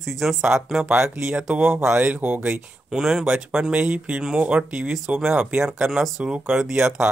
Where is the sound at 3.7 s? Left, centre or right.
Centre.